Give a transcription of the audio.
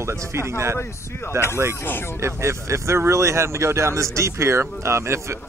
That's feeding that lake. If they're really having to go down this deep here, if